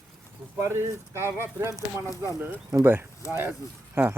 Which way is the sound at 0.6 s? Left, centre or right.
Right.